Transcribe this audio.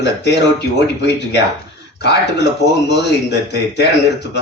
தேரோட்டி ஓட்டி போயிட்டு இருக்கேன். காட்டுக்குள்ளே போகும்போது இந்த தேரை நிறுத்து.